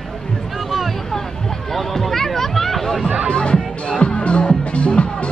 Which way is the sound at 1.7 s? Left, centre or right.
Centre.